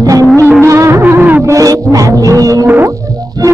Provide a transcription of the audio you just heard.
दुनिया देख न लियो।